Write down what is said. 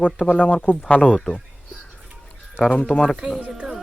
করতে পারলে আমার খুব ভালো হতো, কারণ তোমার। মাথায় গেছে তো।